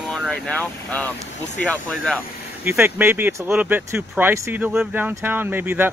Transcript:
On right now. We'll see how it plays out. You think maybe it's a little bit too pricey to live downtown? Maybe that